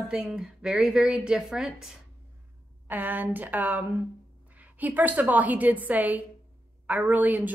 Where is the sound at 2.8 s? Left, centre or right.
Right.